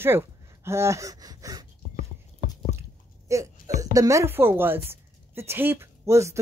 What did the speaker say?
True. The metaphor was, the tape was the